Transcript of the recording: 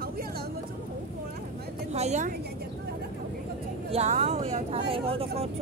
唞一兩個鐘好過啦，係咪？你係啊。日日都有得唞幾個鐘。有唞氣好多個鐘。